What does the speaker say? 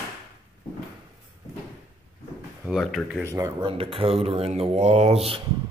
Electric is not run to code or in the walls.